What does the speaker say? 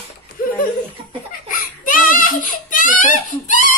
Mali.